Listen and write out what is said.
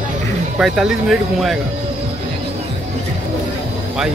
45 minute घुमाएगा भाई।